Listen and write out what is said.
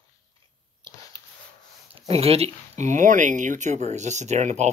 Good morning, YouTubers. This is Darren DePaul.